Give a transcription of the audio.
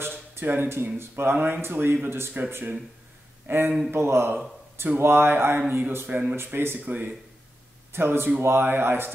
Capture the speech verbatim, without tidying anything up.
To any teams, but I'm going to leave a description and below to why I am an Eagles fan, which basically tells you why I